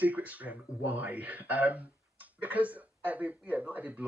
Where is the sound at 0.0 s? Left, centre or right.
Right.